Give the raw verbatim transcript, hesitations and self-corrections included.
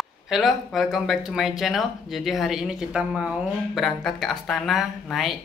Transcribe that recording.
Hello, welcome back to my channel. Jadi hari ini kita mau berangkat ke Astana naik.